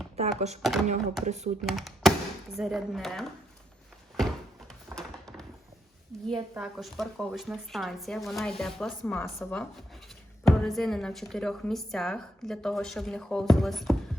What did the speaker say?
Також у нього присутнє зарядне. Є також парковочна станція, вона йде пластмасова, прорезинена в чотирьох місцях, для того, щоб не ховзалась.